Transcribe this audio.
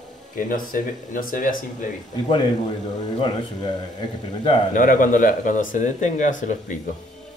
Que no se ve a simple vista. ¿Y cuál es el movimiento? Bueno, eso ya hay que experimentar. Ahora cuando se detenga se lo explico.